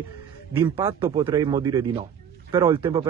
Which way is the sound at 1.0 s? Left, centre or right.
Centre.